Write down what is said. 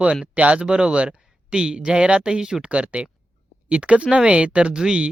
पण त्याचबरोबर ती जाहिरातही शूट करते. इतकंच नव्हे तर जुई.